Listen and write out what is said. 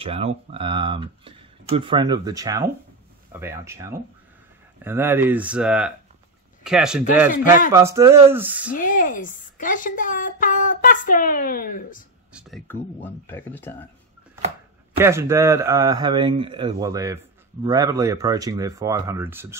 Channel. Good friend of the channel, of our channel, and that is Cash and Dad's Packbusters. Yes, Cash and Dad Packbusters. Stay cool, one pack at a time. Cash and Dad are having, well, they're rapidly approaching their 500 subscribers.